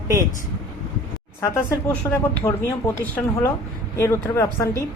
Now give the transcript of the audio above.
Page. 27-এর প্রশ্ন দেখো, ধর্মীয় প্রতিষ্ঠান হলো, এর উত্তর হবে অপশান ডি।